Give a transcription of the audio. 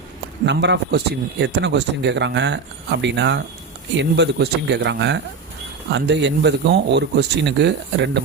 Number of question, எத்தனை question கேட்குறாங்க அப்படின்னா 80 கொஸ்டின் கேட்குறாங்க. அந்த 80க்கும் ஒரு கொஸ்டினுக்கு 2.